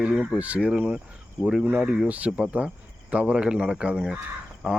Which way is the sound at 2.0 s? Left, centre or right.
Right.